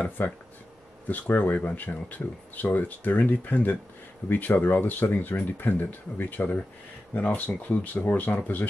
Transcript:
Affect the square wave on channel 2. So they're independent of each other. All the settings are independent of each other. And that also includes the horizontal position.